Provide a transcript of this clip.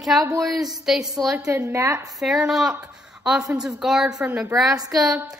Cowboys, they selected Matt Farniok, offensive guard from Nebraska.